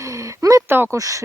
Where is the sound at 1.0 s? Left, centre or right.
Right.